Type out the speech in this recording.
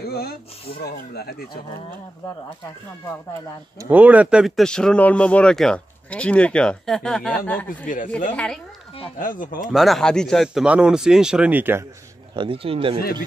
Zuhraxon bilan Hadichaxon. Ha, bular akasi bilan bog'da aylanib. O'rnatda bitta shirin olma bor ekan. Kichkina ekan. Menga ham nokus berasizlarmi? Ha, Zuhraxon. Mana Hadicha aytdi, mana unisi eng shirin ekan. Hadicha indamay.